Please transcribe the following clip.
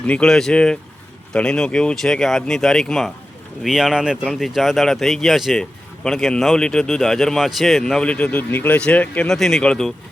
નીકળે છે. ધણીનું કેવું છે કે આજની તારીખમાં વિયાણાને 3થી 4 દાડા થઈ ગયા છે, પણ કે 9 લીટર દૂધ હાજરમાં છે. 9 લીટર દૂધ નીકળે છે કે નથી નીકળતું?